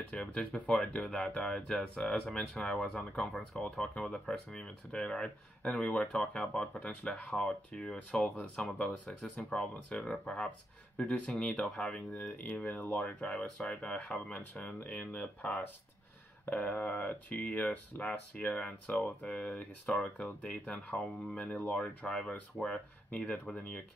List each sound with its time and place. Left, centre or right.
0.1 s speech: left
12.1 s speech: left
19.2 s speech: left
22.0 s speech: centre
23.0 s speech: left